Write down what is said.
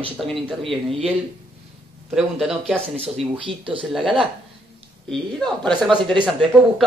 También interviene y él pregunta, ¿no? ¿Qué hacen esos dibujitos en la Hagadá? Y no, para ser más interesante, después buscamos.